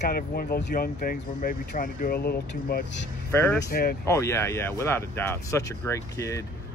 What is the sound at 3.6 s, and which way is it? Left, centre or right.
Speech, left.